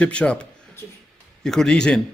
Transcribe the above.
Chip shop. You could eat in.